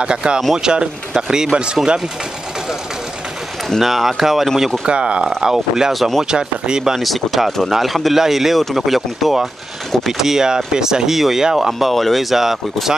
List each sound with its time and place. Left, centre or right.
0.0 s speech: centre
3.8 s speech: centre
4.8 s speech: right; by 6.2 s centre
6.3 s speech: centre
7.0 s speech: centre
11.9 s speech: centre